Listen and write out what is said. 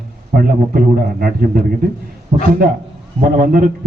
పండ్ల మొక్కలు కూడా నాటడం జరిగింది. ముఖ్యంగా మనమందరం.